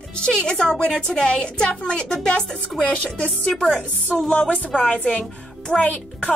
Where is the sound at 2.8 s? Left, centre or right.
Left.